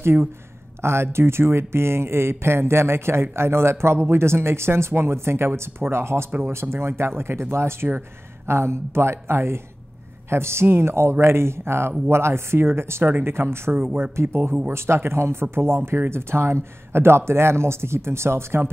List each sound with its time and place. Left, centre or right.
0.0 s speech: right